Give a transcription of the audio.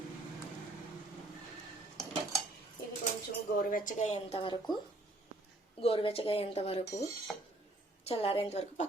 ఇది కొంచెం గోరువెచ్చగా అయ్యేంత వరకు చల్లారేంత వరకు.